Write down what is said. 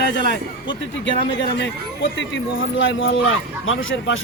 জেলায় প্রতিটি গ্রামে গ্রামে, প্রতিটি মহল্লায় মহল্লায় মানুষের পাশে।